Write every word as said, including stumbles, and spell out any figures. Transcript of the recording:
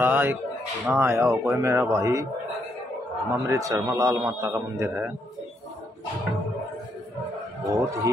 एक ना आया हो कोई मेरा भाई, अमृतसर में लाल माता का मंदिर है, बहुत ही।